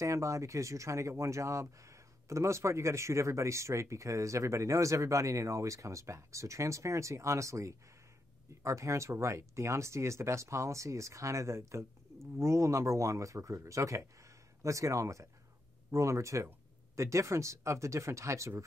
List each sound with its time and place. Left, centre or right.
0.0 s speech: right